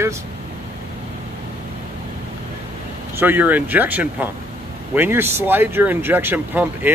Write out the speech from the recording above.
Is. So your injection pump, when you slide your injection pump